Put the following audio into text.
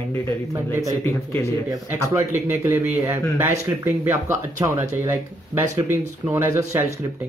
Mandatory thing CTF के लिए। Exploit लिखने के लिए भी बैश स्क्रिप्टिंग भी आपका अच्छा होना चाहिए, like bash scripting known as a shell scripting.